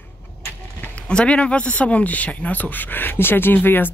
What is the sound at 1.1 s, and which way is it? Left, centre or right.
Speech, centre.